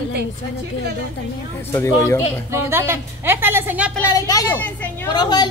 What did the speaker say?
Eso digo yo, pues. Esta le enseñó a pelar el gallo. Por ojo del